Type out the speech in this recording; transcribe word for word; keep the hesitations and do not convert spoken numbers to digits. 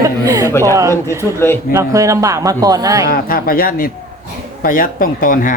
ประหยัดเงินที่สุดเลย เราเคยลำบากมาก่อนอ้าย ถ้าถ้าประหยัดนี่ ประหยัดต้องตอนหา